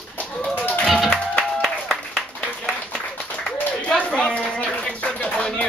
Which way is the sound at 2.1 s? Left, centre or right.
Left.